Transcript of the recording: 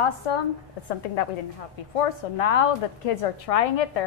Awesome. It's something that we didn't have before. So now the kids are trying it. They're